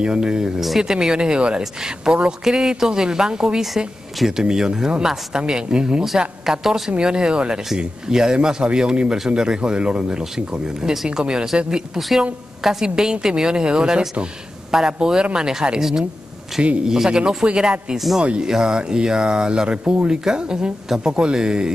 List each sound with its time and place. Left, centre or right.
0.0 s a man's voice: right
0.6 s speech: centre
0.8 s a man's voice: centre
6.1 s a woman's voice: centre
17.9 s a woman's voice: centre
18.4 s a man's voice: centre
19.8 s speech: right
20.1 s a man's voice: centre